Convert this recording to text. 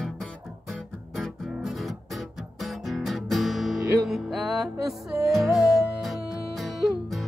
Eu nunca pensei.